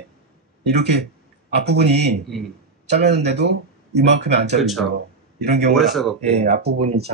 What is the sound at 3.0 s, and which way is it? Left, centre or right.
Speech, right.